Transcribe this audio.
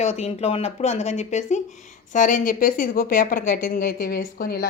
అవుతాయి ఇంట్లో ఉన్నప్పుడు. అందుకని చెప్పేసి సరే అని చెప్పేసి ఇదిగో పేపర్ కటింగ్ అయితే వేసుకొని ఇలా.